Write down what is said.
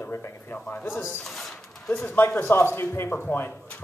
Ripping, if you don't mind. This is Microsoft's new PaperPoint.